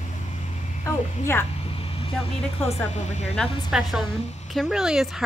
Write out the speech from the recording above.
Oh, yeah. Don't need a close-up over here. Nothing special. Kimberly is